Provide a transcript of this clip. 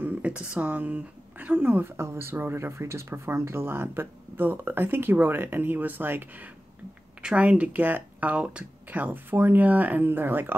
It's a song, I don't know if Elvis wrote it or if he just performed it a lot, but I think he wrote it, and he was like trying to get out to California, and they're like